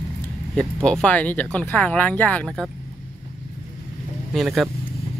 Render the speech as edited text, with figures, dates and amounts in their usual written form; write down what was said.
เห็ดเผาะฝ้ายนี้จะค่อนข้างล้างยากนะครับ นี่นะครับ